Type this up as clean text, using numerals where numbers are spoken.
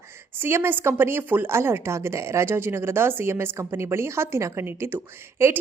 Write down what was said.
CMS company full alert ಆಗಿದೆ. ರಾಜಾಜಿನಗರದ CMS company ಬಳಿ ಹದ್ದಿನ ಕಣ್ಣಿಟ್ಟಿದ್ದು,